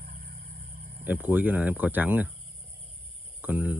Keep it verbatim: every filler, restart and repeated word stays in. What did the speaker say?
Em cuối kia là em cò trắng này. Còn.